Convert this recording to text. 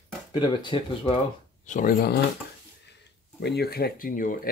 Bit of a tip as well, sorry about that. When you're connecting your